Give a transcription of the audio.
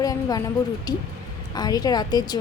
আমি বানাবো রুটি, আর এটা রাতের জন্য।